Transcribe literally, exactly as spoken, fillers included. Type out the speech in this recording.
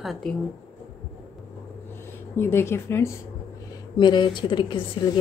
दिखाती हूँ। ये देखिए फ्रेंड्स, मेरा अच्छे तरीके से सिल गया।